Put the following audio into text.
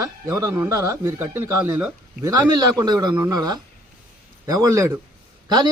ఎవరన్నా ఉండారా? మీరు కట్టిన కాలనీలో బినామీ లేకుండా ఎవరన్నా ఉన్నాడా? ఎవరు లేడు. కానీ.